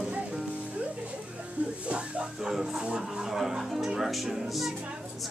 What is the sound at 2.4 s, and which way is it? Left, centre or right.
Speech, centre.